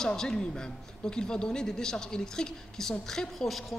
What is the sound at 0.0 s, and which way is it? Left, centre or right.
A woman's voice, centre.